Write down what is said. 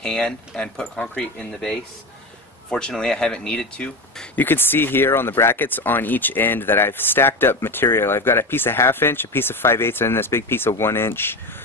Pan and put concrete in the base. Fortunately, I haven't needed to. You can see here on the brackets on each end that I've stacked up material. I've got a piece of 1/2 inch, a piece of 5/8, and this big piece of 1 inch.